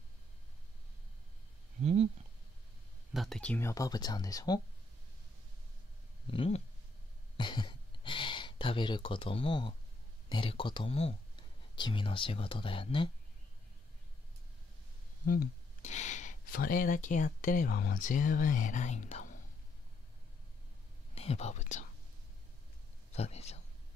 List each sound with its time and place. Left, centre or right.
1.8 s a sound: right
3.1 s speech: centre
6.3 s speech: left
15.2 s speech: left
21.1 s whispering: left
23.1 s speech: left